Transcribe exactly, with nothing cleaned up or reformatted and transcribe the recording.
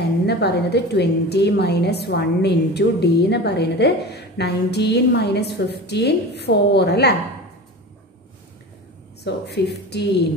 എന്ന് പറയുന്നത് twenty minus one into D എന്ന് പറയുന്നത് nineteen minus fifteen four അല്ലേ? So fifteen.